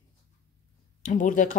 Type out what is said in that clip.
Burada.